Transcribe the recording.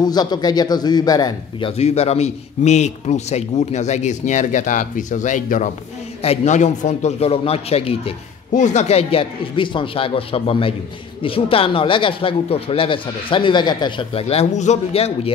Húzatok egyet az Uberen, ugye az Uber, ami még plusz egy gurtni, az egész nyerget átvisz, az egy darab. Egy nagyon fontos dolog, nagy segíték. Húznak egyet, és biztonságosabban megyünk. És utána a legeslegutolsó leveszed a szemüveget, esetleg lehúzod, ugye, úgy.